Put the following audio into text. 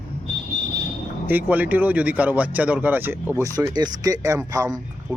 এই কোয়ালিটিরও যদি কারো বাচ্চা দরকার আছে, অবশ্যই SKM farm.